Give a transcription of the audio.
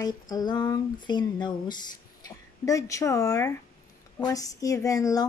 A long, thin nose. The jar was even